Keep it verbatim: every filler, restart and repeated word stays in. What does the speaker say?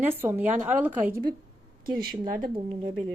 Sonu yani Aralık ayı gibi girişimlerde bulunabilir.